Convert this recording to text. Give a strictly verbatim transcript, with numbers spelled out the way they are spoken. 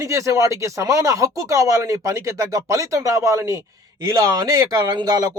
చేసేవాడికి సమాన హక్కు కావాలని, పనికి తగ్గ ఫలితం రావాలని, ఇలా అనేక రంగాల.